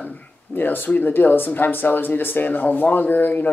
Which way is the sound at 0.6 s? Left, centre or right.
Left.